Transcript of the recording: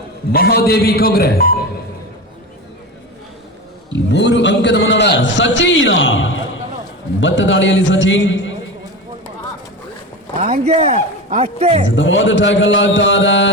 ಮಹಾದೇವಿ ಕೊಗ್ರೆ. ಈ 3 ಅಂಕದ ಮುನ್ನಡೆ ಸಚಿನ್. ಮತ್ತೆ ದಾಳಿಯಲ್ಲಿ ಸಚಿನ್. ಹಂಗೆ ಅಷ್ಟೇ. ಸಿದ್ಧವಾದ ಟ್ಯಾಕಲ್ ಆಗ್ತಾ ಇದೆ.